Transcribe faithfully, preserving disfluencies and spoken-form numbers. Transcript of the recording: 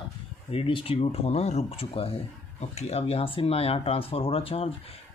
Redistribute होना रुक चुका है। ओके, अब यहाँ से ना यहाँ ट्रांसफ़र हो रहा चार्ज।